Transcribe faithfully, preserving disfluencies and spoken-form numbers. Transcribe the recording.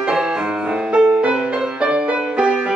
(no speech)